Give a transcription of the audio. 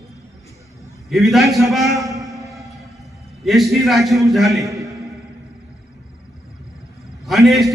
ही विधानसभा ST राखीव झाले आणि ST.